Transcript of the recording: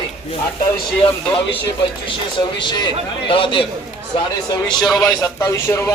2800 M, 2200, 2500, 2600, 2650 रुपये, 2700 रुपये.